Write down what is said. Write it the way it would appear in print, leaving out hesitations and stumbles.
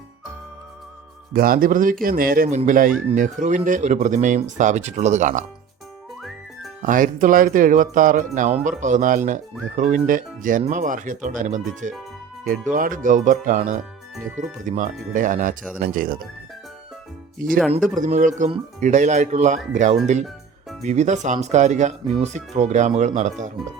ഗാന്ധി പ്രതിമയ്ക്ക് നേരെ മുൻപിലായി നെഹ്റുവിന്റെ ഒരു പ്രതിമയും സ്ഥാപിച്ചിട്ടുള്ളത് കാണാം. 1976 നവംബർ 14-ന് നെഹ്റുവിന്റെ ജന്മവാർഷികത്തോടനുബന്ധിച്ച് എഡ്വാർഡ് ഗൗബർട്ടാണ് നെഹ്റു പ്രതിമ ഇവിടെ അനാച്ഛാദനം ചെയ്തത്. ഈ രണ്ട് പ്രതിമകൾക്കും ഇടയിലായിട്ടുള്ള ഗ്രൗണ്ടിൽ വിവിധ സാംസ്കാരിക മ്യൂസിക് പ്രോഗ്രാമുകൾ നടത്താറുണ്ട്.